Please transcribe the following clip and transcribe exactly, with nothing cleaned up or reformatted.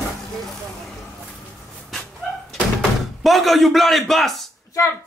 Bongo, you bloody bus!